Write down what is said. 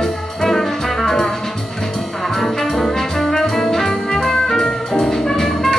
(no speech)